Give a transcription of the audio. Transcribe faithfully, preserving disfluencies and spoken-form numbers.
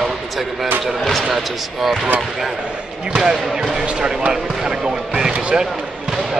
We can take advantage of the mismatches uh, throughout the game. You guys with your new starting lineup are kind of going big. Is that